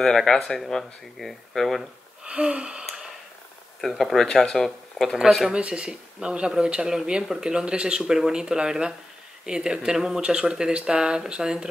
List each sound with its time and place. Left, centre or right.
0.0 s speech: centre
2.2 s speech: right
4.0 s speech: centre
5.5 s speech: right